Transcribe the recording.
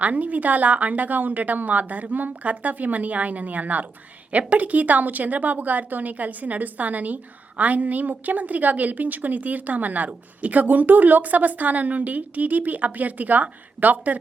అన్ని విధాలా అండగా ఉండటం మా ధర్మం, కర్తవ్యమని ఆయనని అన్నారు. ఎప్పటికీ తాము చంద్రబాబు గారితోనే కలిసి నడుస్తానని, ఆయనని ముఖ్యమంత్రిగా గెలిపించుకుని తీరుతామన్నారు. ఇక గుంటూరు లోక్సభ స్థానం నుండి టీడీపీ అభ్యర్థిగా డాక్టర్.